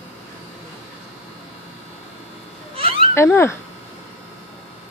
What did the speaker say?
Emma.